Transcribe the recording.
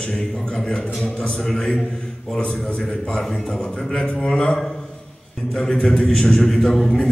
Akármilyet eladta Szőlei, valószínűleg azért egy pár mintával több lett volna. Itt említettük is a zsűritagok.